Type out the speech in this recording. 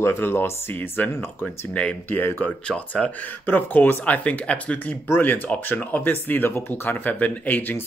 Over the last season, not going to name Diogo Jota, but of course, I think absolutely brilliant option. Obviously, Liverpool kind of have an aging